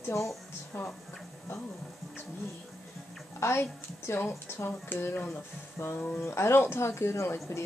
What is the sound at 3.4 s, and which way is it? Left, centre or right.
Speech, left.